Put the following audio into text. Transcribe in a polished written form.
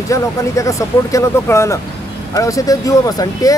खंयच्या लोकांनी ताका सपोर्ट केलो तो कळना आनी अशें ते दिवप आसा आनी ते.